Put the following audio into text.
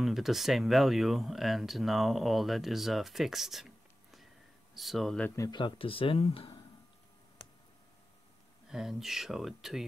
With the same value, and now all that is fixed. So let me plug this in and show it to you.